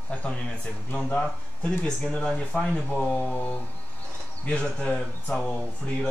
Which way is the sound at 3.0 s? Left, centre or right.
Left.